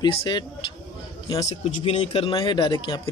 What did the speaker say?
Preset, यहाँ से कुछ भी नहीं करना है, डायरेक्ट यहाँ पे।